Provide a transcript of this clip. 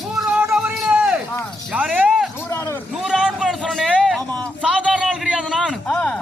நூறாடவரிலே யாரு? நூறானவர். நூறான் சொன்னே. சாதாரண ஆள் கிடையாது நான்.